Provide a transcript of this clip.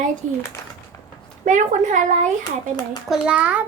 ที ไม่รู้คนไฮไลท์หายไปไหน คนร้าย